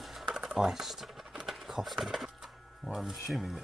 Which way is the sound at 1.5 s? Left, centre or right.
Centre.